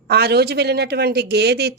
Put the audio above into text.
ఆ రోజు వెళ్ళినటువంటి గేదె.